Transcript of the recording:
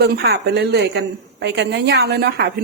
บิ่งภาพไปเรื่อยๆ กัน ไปกันยาวๆ เลยเนาะค่ะพี่